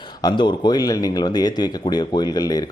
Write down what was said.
அந்த ஒரு கோயிலில் நீங்கள் வந்து ஏற்றி வைக்கக்கூடிய கோயில்களில்.